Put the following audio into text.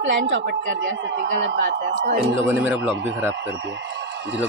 Plan चौपट कर दिया सती, गलत बात है। इन लोगों ने मेरा ब्लॉग भी ख़राब कर दिया। जो लोग।